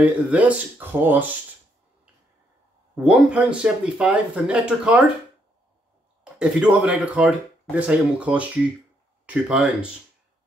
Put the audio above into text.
This cost £1.75 with a Nectar card. If you don't have a Nectar card, this item will cost you £2.